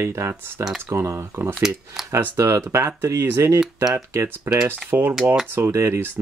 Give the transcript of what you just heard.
That's gonna fit. As the battery is in it, that gets pressed forward, so there is